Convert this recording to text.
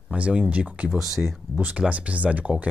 Mas eu indico que você busque lá se precisar de qualquer